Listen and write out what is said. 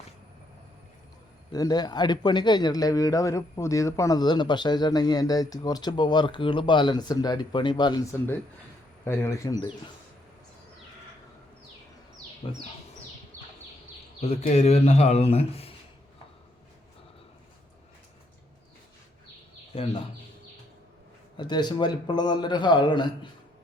ഇതിന്റെ അടിപ്പണി കഴിഞ്ഞിട്ടില്ല. വീട് അവർ പുതിയത് പണിതാണ്. പക്ഷേ വെച്ചിട്ടുണ്ടെങ്കിൽ അതിന്റെ കുറച്ച് വർക്കുകൾ ബാലൻസ് ഉണ്ട്, അടിപ്പണി ബാലൻസ് ഉണ്ട്, കാര്യങ്ങളൊക്കെ ഉണ്ട്. ഇത് കയറി വരുന്ന ഹാളാണ്. വേണ്ട, അത്യാവശ്യം വലിപ്പമുള്ള നല്ലൊരു ഹാളാണ്.